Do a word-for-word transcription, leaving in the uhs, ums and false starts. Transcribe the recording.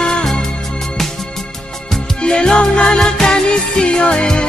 Lelo nga nakanisi yo e.